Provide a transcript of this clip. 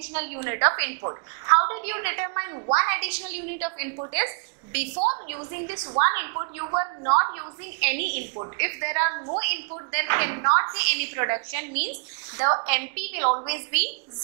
Unit of input. How did you determine one additional unit of input is? Before using this one input, you were not using any input. If there are no input, there cannot be any production, means the MP will always be